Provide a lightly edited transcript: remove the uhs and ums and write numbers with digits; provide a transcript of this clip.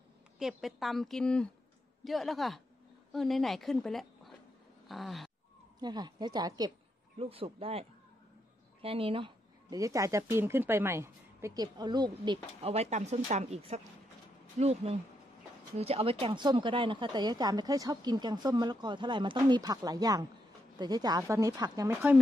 เก็บไปตำกิน เยอะแล้วค่ะ เออไหนๆขึ้นไปแล้ว เนี่ยค่ะยายจ๋าเก็บลูกสุกได้ แค่นี้เนาะเดี๋ยวยายจ๋าจะปีนขึ้นไปใหม่ ไปเก็บเอาลูกดิบเอาไว้ตำส้มตำอีกสัก ลูกหนึ่ง หรือจะเอาไว้แกงส้มก็ได้นะคะ แต่ยายจ๋าไม่ค่อยชอบกินแกงส้มมะละกอเท่าไหร่มันต้องมีผักหลายอย่าง แต่ยายจ๋าตอนนี้ผักยังไม่ค่อย